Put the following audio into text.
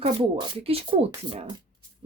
Buław, jakieś kłótnie.